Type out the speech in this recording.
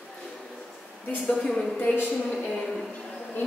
This documentation and